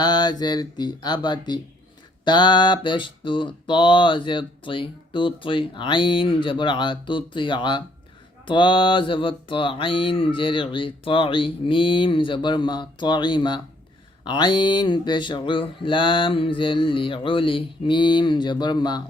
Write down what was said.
জের তি আবাতি, তা পেশ তু, ত জের তি তুতি, আইন জবর আ তুতি আ, ত জবর ত, আইন জের ই তই, মিম জবর মা তইমা, আইন পেশ উ, লাম জের লি উলি, মিম জবর মা।